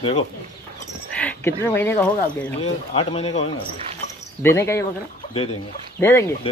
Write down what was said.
देखो। कितने महीने का होगा आपके? ये 8 महीने का होगा। देने का ये बकरा? दे देंगे। दे देंगे?